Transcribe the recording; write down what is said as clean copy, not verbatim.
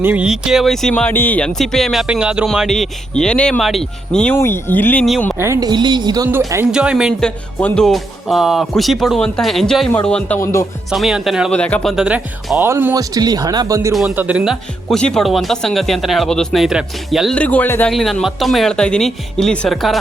ನೀವು eKYC ಮಾಡಿ, NCPI mapping ಆದರೂ ಮಾಡಿ, ಏನೇ ಮಾಡಿ ನೀವು ಇಲ್ಲಿ ನೀವು. ಆ್ಯಂಡ್ ಇಲ್ಲಿ ಇದೊಂದು ಎಂಜಾಯ್ಮೆಂಟ್, ಒಂದು ಖುಷಿ ಪಡುವಂಥ, ಎಂಜಾಯ್ ಮಾಡುವಂಥ ಒಂದು ಸಮಯ ಅಂತಲೇ ಹೇಳ್ಬೋದು. ಯಾಕಪ್ಪ ಅಂತಂದರೆ ಆಲ್ಮೋಸ್ಟ್ ಇಲ್ಲಿ ಹಣ ಬಂದಿರುವಂಥದ್ರಿಂದ ಖುಷಿ ಪಡುವಂಥ ಸಂಗತಿ ಅಂತಲೇ ಹೇಳ್ಬೋದು ಸ್ನೇಹಿತರೆ. ಎಲ್ರಿಗೂ ಒಳ್ಳೆಯದಾಗಲಿ. ನಾನು ಮತ್ತೊಮ್ಮೆ ಹೇಳ್ತಾ ಇದ್ದೀನಿ, ಇಲ್ಲಿ ಸರ್ಕಾರ.